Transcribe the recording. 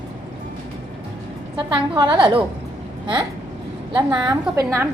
สตังค์พอแล้วเหรอลูก ฮะ แล้วน้ำก็เป็นน้ำ